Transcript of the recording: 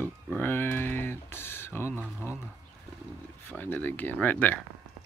Right, hold on, hold on. Find it again, right there.